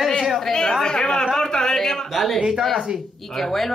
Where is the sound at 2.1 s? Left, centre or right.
Centre.